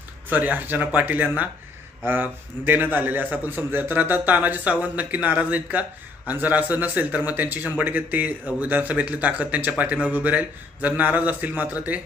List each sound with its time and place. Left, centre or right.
0.3 s speech: right